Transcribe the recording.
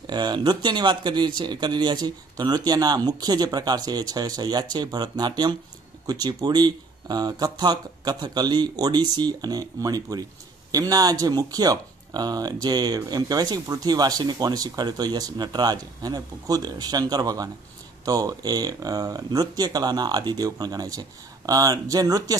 નૃત્યની વાત કરી રહ્યા છીએ તો નૃત્યના મુખ્ય જે પ્રકાર છે એ છ છ યાદ છે: ભરતનાટ્યમ, કુચીપુડી, કથક, કથકલી, ઓડિસી અને મણિપુરી. એમના જે મુખ્ય જે એમ કહેવાય છે કે પૃથ્વીવાસીને કોણે શીખવાડ્યું તો યસ નટરાજ, હેને, ખુદ શંકર ભગવાને. તો એ નૃત્ય કલાના આદિદેવ પણ ગણાય છે. જે નૃત્ય